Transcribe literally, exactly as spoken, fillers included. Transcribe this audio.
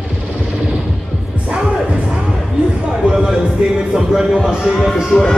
Put on them skin with some brand new machine for sure.